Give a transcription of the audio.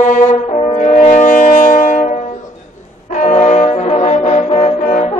(no speech)